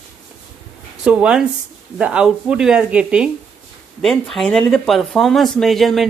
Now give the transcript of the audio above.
So once the output you are getting, then finally the performance measurement.